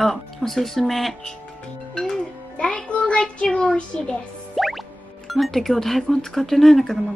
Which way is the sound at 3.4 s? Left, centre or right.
Left.